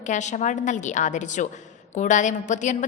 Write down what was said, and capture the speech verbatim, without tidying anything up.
Cash award നൽകി ആദരിച്ചു. കൂടാതെ മുപ്പത്തിയൊൻപത്.